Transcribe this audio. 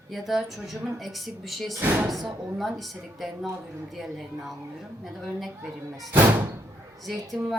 Ya da çocuğumun eksik bir şeysi varsa ondan istediklerini alıyorum, diğerlerini almıyorum. Ya da örnek vereyim mesela. Zeytin var.